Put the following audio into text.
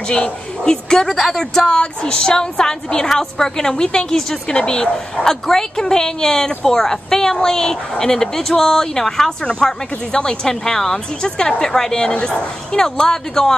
He's good with other dogs. He's shown signs of being housebroken, and we think he's just going to be a great companion for a family, an individual, you know, a house or an apartment, because he's only 10 pounds. He's just going to fit right in and just, you know, love to go on.